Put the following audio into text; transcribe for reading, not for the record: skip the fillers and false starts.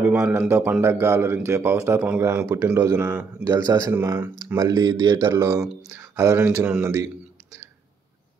అభిమానులు ఎంతో పండగగా అలరించే పవర్ స్టార్ పవన్ కళ్యాణ్ పుట్టినరోజున జల్సా సినిమా మళ్లీ థియేటర్లో అలరించనున్నది.